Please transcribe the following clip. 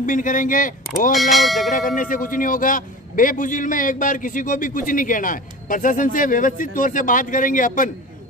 करेंगे, हो हल्ला और झगड़ा करने से कुछ नहीं होगा। बेफिजूल में एक बार किसी को भी कुछ नहीं कहना है। प्रशासन से व्यवस्थित तौर से बात करेंगे अपन।